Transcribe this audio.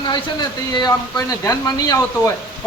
છે ને તે આમ કોઈને ધ્યાનમાં નહીં આવતો હોય.